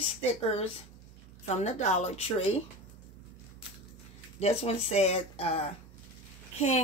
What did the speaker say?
Stickers from the Dollar Tree. This one said, King.